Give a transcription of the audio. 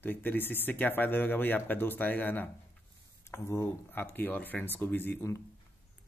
तो एक तरीके से इससे क्या फ़ायदा होगा भाई, आपका दोस्त आएगा ना, वो आपकी और फ्रेंड्स को बिजी उन।